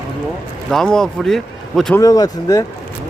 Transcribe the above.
나무와 뿌리? 뭐 조명 같은데?